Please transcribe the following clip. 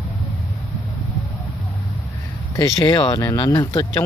Thế sẽ ở này nó nâng tôi chống.